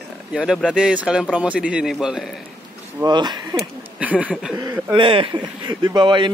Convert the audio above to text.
Ya udah, berarti sekalian promosi di sini boleh. Boleh. Nih, di bawah ini.